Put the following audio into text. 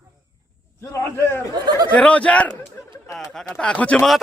Si Roger! Si Roger! Ah, kakatakot yung mga.